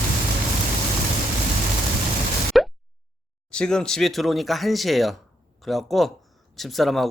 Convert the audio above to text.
지금 집에 들어오니까 1시예요. 그래갖고 집사람하고.